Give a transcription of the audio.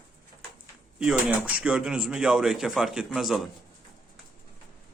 İyi oynayan kuş gördünüz mü? Yavru eke fark etmez, alın.